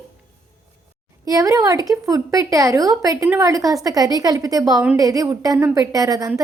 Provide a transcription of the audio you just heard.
ఎవరో వాటికి ఫుడ్ పెట్టారు. పెట్టిన వాళ్ళు కాస్త కర్రీ కలిపితే బాగుండేది, ఉట్టన్నం పెట్టారు. అదంతా.